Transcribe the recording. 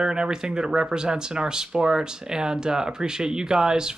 And everything that it represents in our sport, and appreciate you guys.